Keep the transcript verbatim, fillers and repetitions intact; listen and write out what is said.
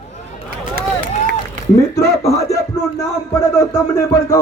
મિત્રો, ભાજપનું નામ પડે તો તમને પણ કહું.